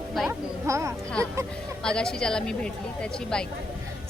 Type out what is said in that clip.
बायको. हां, मगाशी ज्याला मी भेटली त्याची बायको.